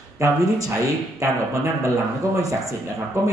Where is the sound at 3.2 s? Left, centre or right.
Right.